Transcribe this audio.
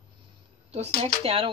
तो स्नैक्स तैयार हो।